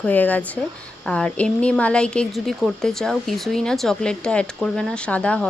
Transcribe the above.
হয়ে গেছে। আর এমনি মালাই কেক যদি করতে চাও, কিছুই না, চকলেটটা অ্যাড করবে না, সাদা হবে।